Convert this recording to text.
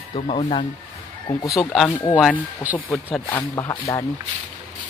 Ito maunang kung kusog ang uwan, kusog pod sad ang baha dani.